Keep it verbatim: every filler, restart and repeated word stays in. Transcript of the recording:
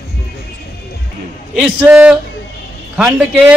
इस खंड के।